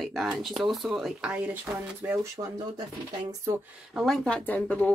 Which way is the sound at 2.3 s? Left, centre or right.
Right.